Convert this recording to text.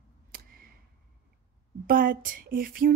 But if you